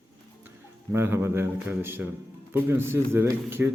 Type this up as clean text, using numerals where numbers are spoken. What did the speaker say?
Merhaba değerli kardeşlerim. Bugün sizlere kilit